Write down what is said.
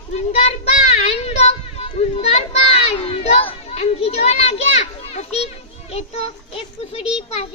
ઉંદર બા અંડો, ઉંદર બા અંડો એમ ખીજવા લાગ્યા. પછી એ તો એક પૂંછડી પાસે.